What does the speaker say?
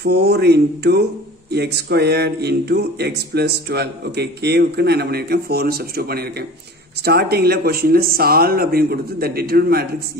4 into x squared into x plus 12. Okay, கேவுக்கு நான் என்ன பண்ணியிருக்கேன்? 4னு சப்ஸ்டியூட் பண்ணியிருக்கேன். ஸ்டார்டிங்கில் கொஷினில் சால்வ் அப்படின்னு கொடுத்து the determinant matrix.